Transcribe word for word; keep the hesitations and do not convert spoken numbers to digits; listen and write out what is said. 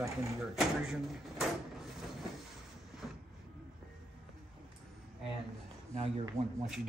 Back into your extrusion. And now you're, once you